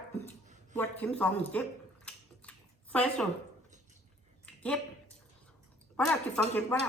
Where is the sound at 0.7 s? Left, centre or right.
Centre.